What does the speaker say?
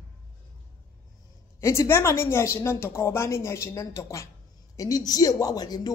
Nti bɛrima ne nyɛ hwee ne ntɔkwa, ɔbaa ne nyɛ hwee ne ntɔkwa. Anigye wɔ awareɛ mu.